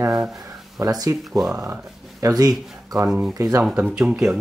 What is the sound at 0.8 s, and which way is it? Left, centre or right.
Speech, right.